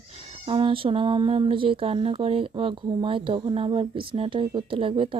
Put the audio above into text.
আমার সোনা মাম্মা যে কান্না করে বা ঘুমায় তখন আবার বিছানাটাই করতে লাগবে।